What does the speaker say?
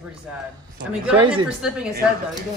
Pretty sad. I mean, good on him for slipping his head though.